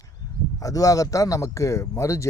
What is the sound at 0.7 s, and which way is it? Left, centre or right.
Speech, left.